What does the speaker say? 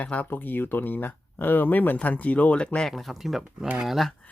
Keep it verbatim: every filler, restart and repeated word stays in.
นะครับตัวกิยูตัวนี้นะ เออ ไม่เหมือนทันจิโร่แรกๆนะครับ ที่แบบมานะ